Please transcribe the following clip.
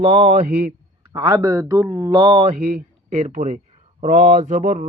Abdullahi. এরপরে র জবর।